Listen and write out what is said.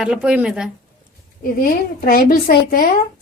కర్రల పొయ్యి మీద. ఇది ట్రైబల్స్ అయితే.